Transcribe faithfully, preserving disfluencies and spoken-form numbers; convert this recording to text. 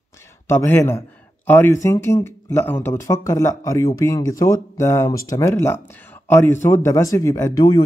طب هنا are you thinking؟ لا، هو انت بتفكر؟ لا. Are you being thought؟ ده مستمر؟ لا. Are you thought ده passive، يبقى do you.